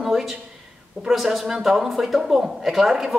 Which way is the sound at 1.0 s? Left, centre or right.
Centre.